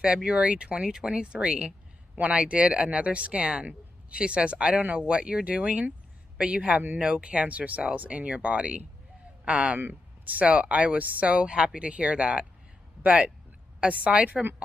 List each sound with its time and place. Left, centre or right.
0.0 s speech: centre